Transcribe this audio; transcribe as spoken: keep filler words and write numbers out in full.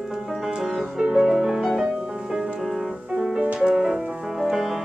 (no speech)